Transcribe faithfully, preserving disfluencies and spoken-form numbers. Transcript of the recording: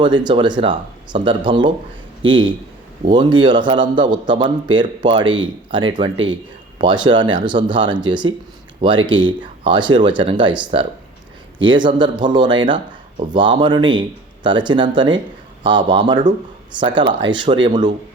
ఆశీర్వదించవలసిన సందర్భంలో ఈ ఓంగియులహలంద ఉత్తమన్ పేర్పాడి అనేటువంటి పాశురాన్ని అనుసంధానం చేసి వారికి ఆశీర్వచనంగా ఇస్తారు. ఏ సందర్భంలోనైనా వామనుని తలచినంతనే ఆ వామనుడు సకల ఐశ్వర్యములు.